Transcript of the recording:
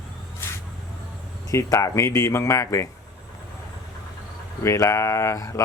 ที่ตากนี้ดีมาก ๆ เลย เวลาเรา